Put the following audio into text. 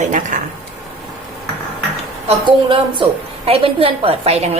นะคะ พอกุ้งเริ่มสุกให้เพื่อนๆเปิดไฟแ